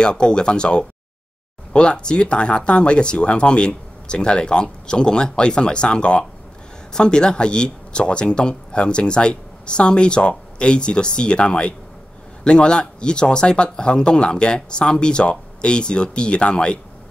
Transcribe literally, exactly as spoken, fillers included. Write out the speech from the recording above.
較高嘅分數。好啦，至於大廈單位嘅朝向方面，整體嚟講，總共咧可以分為三個，分別咧係以坐正東向正西三 A 座 A 至到 C 嘅單位。另外啦，以坐西北向東南嘅三 B 座 A 至到 D 嘅單位。